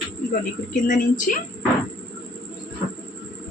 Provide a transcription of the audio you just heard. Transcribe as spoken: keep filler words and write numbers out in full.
ఇదిగోండి, ఇక్కడ కింద నుంచి.